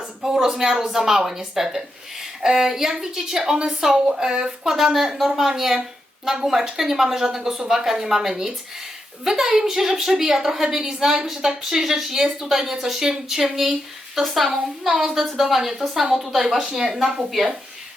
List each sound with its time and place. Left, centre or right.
0.3 s a woman's voice: right